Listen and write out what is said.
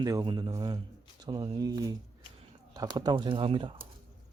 여러분들은 저는 이 다 컸다고 생각합니다.